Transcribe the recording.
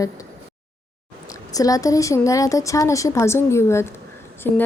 चला तर हे शेंगदाणे आता छान असे भाजून घेऊयात. शेंगदाणे.